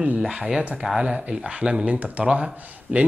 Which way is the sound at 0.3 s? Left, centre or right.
Centre.